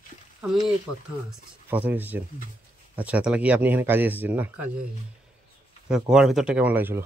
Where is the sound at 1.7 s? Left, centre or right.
Centre.